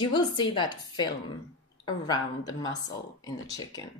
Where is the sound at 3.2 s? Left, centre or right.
Centre.